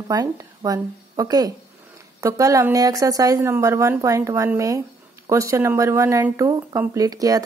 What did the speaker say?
1.1। Okay, तो कल हमने एक्सरसाइज नंबर 1.1 में question number 1 and 2 complete किया था।